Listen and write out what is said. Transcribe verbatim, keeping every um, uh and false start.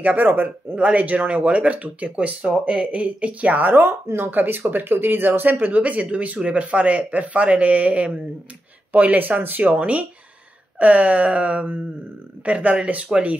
Però per, la legge non è uguale per tutti e questo è, è, è chiaro. Non capisco perché utilizzano sempre due pesi e due misure per fare, per fare le, poi le sanzioni, ehm, per dare le squalifiche.